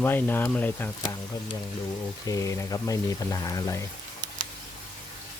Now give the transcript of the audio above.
ว่ายน้ำอะไรต่างๆ ก็ยังดูโอเคนะครับ ไม่มีปัญหาอะไร